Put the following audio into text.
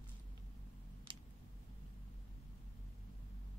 (no speech)